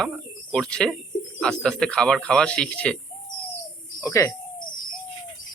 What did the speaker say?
করছে, আস্তে আস্তে খাবার খাওয়া শিখছে। ওকে।